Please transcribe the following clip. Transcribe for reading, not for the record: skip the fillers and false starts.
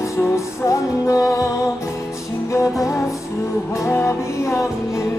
说什么？情歌的词何必养育？